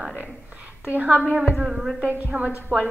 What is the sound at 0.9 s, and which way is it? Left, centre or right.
Speech, right.